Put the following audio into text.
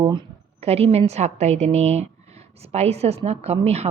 ಕರಿಮೆಣಸು ಹಾಕ್ತಾಯಿದ್ದೀನಿ. ಸ್ಪೈಸಸ್ನ ಕಮ್ಮಿ.